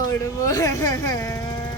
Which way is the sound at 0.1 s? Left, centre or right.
Left.